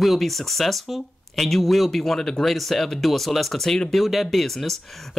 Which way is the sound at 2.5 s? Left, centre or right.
Centre.